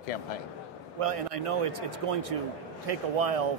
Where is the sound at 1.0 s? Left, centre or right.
Right.